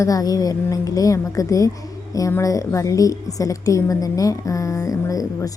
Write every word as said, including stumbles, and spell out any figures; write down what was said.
ആകെ വരണമെങ്കിൽ നമുക്കിത് നമ്മൾ വള്ളി സെലക്ട് ചെയ്യുമ്പം തന്നെ നമ്മൾ.